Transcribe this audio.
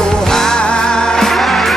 High.